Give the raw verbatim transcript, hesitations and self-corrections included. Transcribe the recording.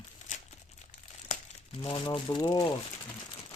Моноблок.